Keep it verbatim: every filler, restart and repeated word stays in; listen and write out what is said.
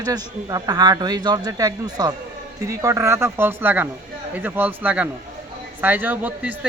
আপনার হার্ট হয়, এই জর্জেটটা একদম soft, three quarter হাতা, ফলস লাগানো, এই যে ফলস লাগানো, সাইজ হবে বত্রিশ।